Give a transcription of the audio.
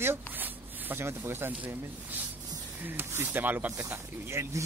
Básicamente porque está entre medio. Chiste malo para empezar. Y bien.